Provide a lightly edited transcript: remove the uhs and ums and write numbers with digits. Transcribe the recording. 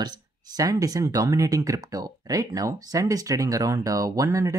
Sand isn't dominating crypto. Right now, Sand is trading around 100.